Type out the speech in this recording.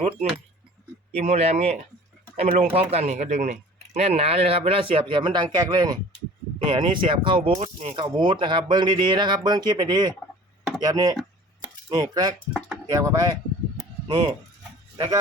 รุดนี่ จิ้มหัวแหลมงี้ ให้มันลงพร้อมกันนี่ก็ดึงนี่แน่นหนาเลยนะครับเวลาเสียบเสียบมันดังแก๊กเลยนี่ นี่อันนี้เสียบเข้าบูทนี่เข้าบูทนะครับ เบิ้งดีๆนะครับ เบิ้งคลิปไปดี เสียบนี่ นี่แกรกเสียบเข้าไป นี่ แล้วก็